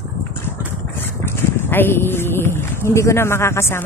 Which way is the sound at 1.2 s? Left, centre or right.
Left.